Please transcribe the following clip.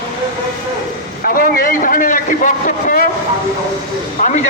এবং এই ধরনের একটি বক্তব্য আমি।